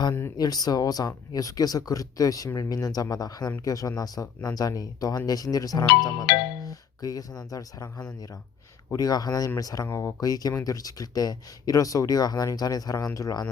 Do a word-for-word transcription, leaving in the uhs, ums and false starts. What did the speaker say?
요한 일서 오 장. 예수께서 그리스도이심을 믿는 자마다 하나님께서 나서 난 자니 또한 예신이를 사랑하는 자마다 그에게서 난 자를 사랑하느니라. 우리가 하나님을 사랑하고 그의 계명들을 지킬 때 이로써 우리가 하나님 자녀 사랑한 줄 아느니라.